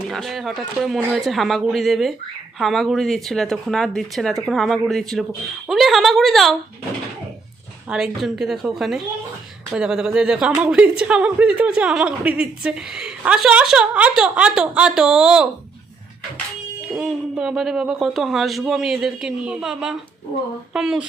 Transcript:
হঠাৎ করে মনে হয়েছে হামাগুড়ি দেবে, হামাগুড়ি দিচ্ছিল এতক্ষণ, আর দিচ্ছে না, এতক্ষণ হামাগুড়ি দিচ্ছিল। বলে হামাগুড়ি দাও। আরেকজনকে দেখো ওখানে, ওই দেখো দেখো দেখো, হামাগুড়ি দিচ্ছে, হামাগুড়ি দিতে বলছে, হামাগুড়ি দিচ্ছে। আসো আসো, আতো আতো আতো। বাবারে বাবা, কত হাসবো আমি এদেরকে নিয়ে। বাবা।